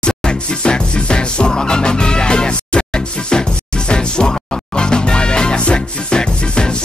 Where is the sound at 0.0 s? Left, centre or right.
Left.